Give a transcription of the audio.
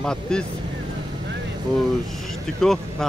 Matiz. Xo'sh, Tiko.